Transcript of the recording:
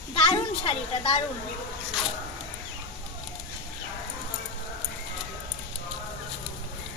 দারুণ শাড়িটা, দারুণ।